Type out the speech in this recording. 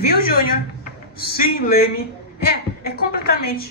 Viu, Júnior? Sim, Leme. É completamente.